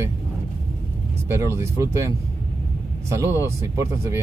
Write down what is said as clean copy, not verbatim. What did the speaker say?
Espero lo disfruten. Saludos y pórtense bien.